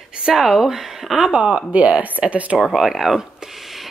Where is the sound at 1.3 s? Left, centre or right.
Right.